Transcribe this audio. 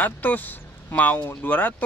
100, mau 200.